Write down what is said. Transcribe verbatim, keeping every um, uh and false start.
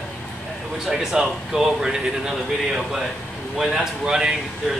Which I guess I'll go over it in another video, but when that's running, there's